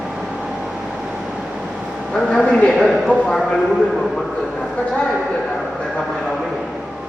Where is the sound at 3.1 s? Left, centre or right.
Centre.